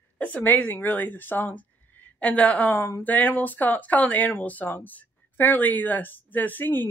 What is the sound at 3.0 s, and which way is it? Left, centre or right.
A woman's voice, left.